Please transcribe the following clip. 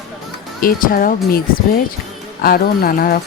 এছাড়াও mix veg, আরও নানা রকম।